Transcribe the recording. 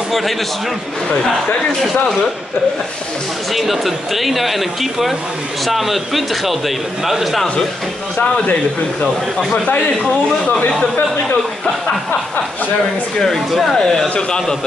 Voor het hele seizoen. Hey, kijk eens, daar staan ze. Gezien dat een trainer en een keeper samen het puntengeld delen. Nou, daar staan ze. Samen delen puntengeld. Als Martijn heeft gewonnen, dan wint de Patrick ook. Sharing is caring, toch? Ja, zo gaat dat.